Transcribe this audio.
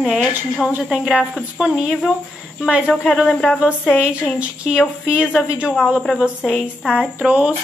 Então já tem gráfico disponível, mas eu quero lembrar vocês, gente, que eu fiz a videoaula pra vocês, tá? Trouxe.